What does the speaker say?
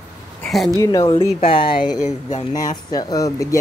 And you know Levi is the master of the game.